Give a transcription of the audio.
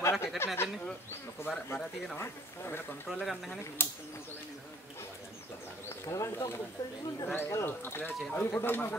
බරක් එකට නැදෙන්නේ. ලොකු බර තියෙනවා. අපිට කන්ට්‍රෝල් එක ගන්න නැහැනේ. අපිට චේන්.